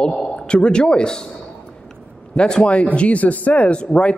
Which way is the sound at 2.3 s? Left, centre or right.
Centre.